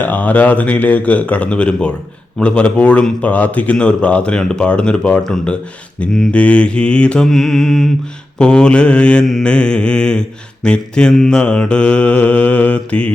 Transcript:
ആരാധനയിലേക്ക് കടന്നു വരുമ്പോൾ നമ്മൾ പലപ്പോഴും പ്രാർത്ഥിക്കുന്ന ഒരു പ്രാർത്ഥനയുണ്ട്, പാടുന്നൊരു പാട്ടുണ്ട്, നിന്റെ ഹിതം പോലെ എന്നെ നിത്യം നടത്തിയിടണമേ.